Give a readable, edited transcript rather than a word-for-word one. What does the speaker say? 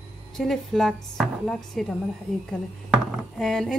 Chili flakes, flaxseed madaxa ii gale.